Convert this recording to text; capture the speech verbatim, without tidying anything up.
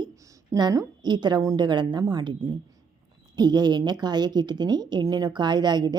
ನಾನು ಈ ಥರ ಉಂಡೆಗಳನ್ನು ಮಾಡಿದ್ದೀನಿ. ಈಗ ಎಣ್ಣೆ ಕಾಯಕ್ಕೆ ಇಟ್ಟಿದ್ದೀನಿ. ಎಣ್ಣೆನೂ ಕಾಯ್ದಾಗಿದೆ.